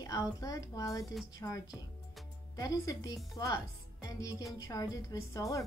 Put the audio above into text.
Outlet while it is charging. That is a big plus, and you can charge it with solar